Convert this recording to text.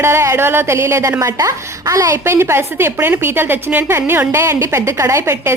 ఏడవాలో తెలియలేదనమాట. అలా అయిపోయింది పరిస్థితి. ఎప్పుడైనా పీతలు తెచ్చిన వెంటనే అన్ని ఉండాయండి. పెద్ద కడాయి పెట్టేసి.